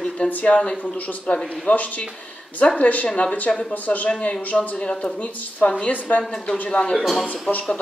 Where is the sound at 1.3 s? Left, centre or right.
Left.